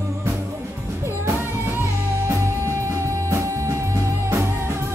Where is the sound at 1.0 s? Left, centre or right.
Right.